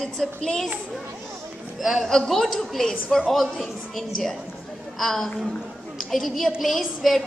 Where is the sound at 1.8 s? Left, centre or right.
Centre.